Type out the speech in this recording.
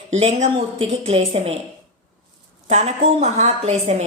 లింగమూర్తికి క్లేశమే, తనకు మహాక్లేశమే.